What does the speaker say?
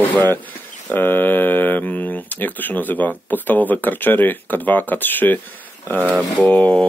Jak to się nazywa? Podstawowe karchery K2, K3, bo